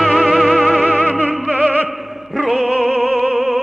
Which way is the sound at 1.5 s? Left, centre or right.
Right.